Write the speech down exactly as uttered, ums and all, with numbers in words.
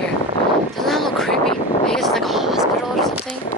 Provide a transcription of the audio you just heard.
Doesn't that look creepy? I guess it's like a hospital or something.